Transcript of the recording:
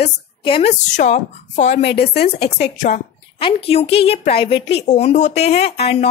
Chemist shop for medicine etcetera. And क्योंकि ये privately owned होते हैं एंड